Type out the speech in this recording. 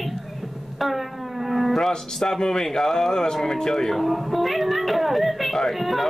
Ross, stop moving, otherwise I'm gonna kill you. Alright, no.